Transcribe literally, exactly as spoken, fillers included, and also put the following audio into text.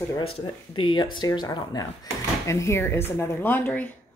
For the rest of the, the upstairs, I don't know. And here is another laundry.